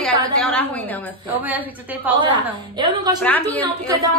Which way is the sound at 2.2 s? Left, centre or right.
Centre.